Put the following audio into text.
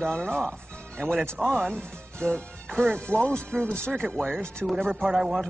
On and off. And when it's on, the current flows through the circuit wires to whatever part I want.